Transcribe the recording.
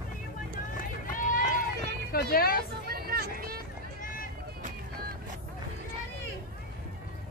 Go, Jess.